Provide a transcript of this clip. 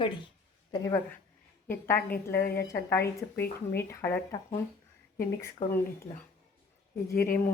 कढी. तर हे बघा, हे ताक घेतलं, याच्यात डाळीचं पीठ, मीठ, हळद टाकून हे मिक्स करून घेतलं. हे जिरे.